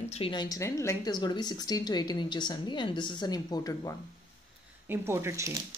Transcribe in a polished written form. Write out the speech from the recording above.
399. Length is going to be 16 to 18 inches అండి. And this is an imported one, imported chain.